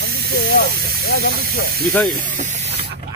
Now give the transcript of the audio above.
미사일.